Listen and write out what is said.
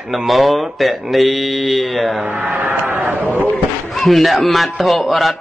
នុមោទនា នមត្ថុរ។